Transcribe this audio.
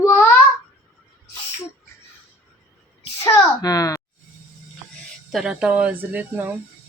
व स. हां, तर आता वाजलेत ना.